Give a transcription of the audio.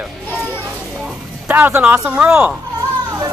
That was an awesome roll.